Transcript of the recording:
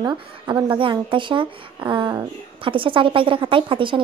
Aboni bagwi ang teisa phatisa chari paigra kha, tai phatisa ni.